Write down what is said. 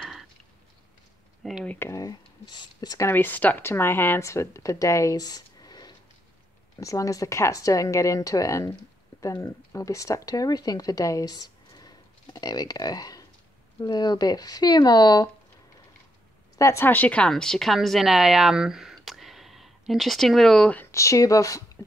There we go. It's going to be stuck to my hands for days. As long as the cats don't get into it, and then it'll be stuck to everything for days. There we go. A little bit, few more. That's how she comes. She comes in a interesting little tube of